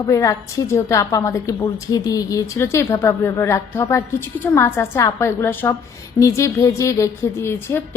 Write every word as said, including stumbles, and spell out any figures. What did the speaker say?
রাখছি, যেহেতু আপা আমাদেরকে বুঝিয়ে দিয়ে গিয়েছিল যে এভাবে এভাবে রাখতে হবে। আর কিছু কিছু মাছ আছে আপা এগুলো সব নিজে ভেজে রেখে দিয়েছে।